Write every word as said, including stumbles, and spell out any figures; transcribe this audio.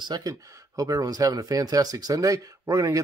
Second. Hope everyone's having a fantastic Sunday. We're gonna get